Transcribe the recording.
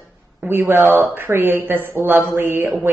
We will create this lovely